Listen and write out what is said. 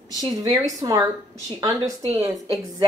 She's very smart. She understands exactly.